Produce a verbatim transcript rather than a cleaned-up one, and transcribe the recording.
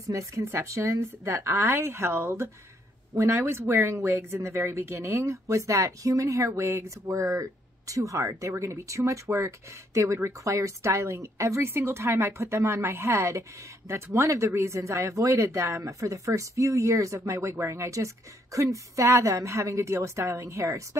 Misconceptions that I held when I was wearing wigs in the very beginning was that human hair wigs were too hard. They were gonna be too much work. They would require styling every single time I put them on my head. That's one of the reasons I avoided them for the first few years of my wig wearing. I just couldn't fathom having to deal with styling hair, especially